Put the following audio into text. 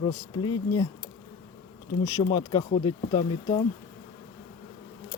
Розплідні, тому що матка ходить там і там.